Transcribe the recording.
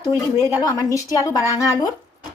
তৈরি হয়ে গেল আমার মিষ্টি আলু বা রাঙা আলুর।